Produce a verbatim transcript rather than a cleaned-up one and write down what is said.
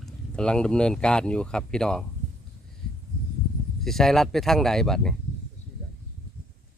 กำลังดำเนินการอยู่ครับพี่น้อง สิใช้รัดไปทางใดบัดนี้